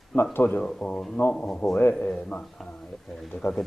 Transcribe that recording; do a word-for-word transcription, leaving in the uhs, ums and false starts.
まあ、東条の方へ、えーまあ、出かけ。